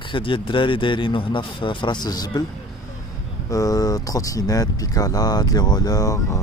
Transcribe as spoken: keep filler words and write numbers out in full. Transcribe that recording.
ديال الدراري دايرينو هنا في راس الجبل، أه، trottinettes، بيكالات، les rollers.